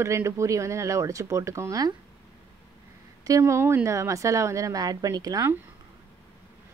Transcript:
ஒரு 2 பூரியை வந்து நல்லா உடச்சி போட்டுக்கோங்க. திரும்பவும் இந்த மசாலா வந்து நம்ம ஆட் பண்ணிக்கலாம்.